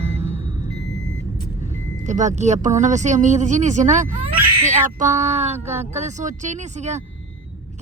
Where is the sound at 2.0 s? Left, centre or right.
Centre.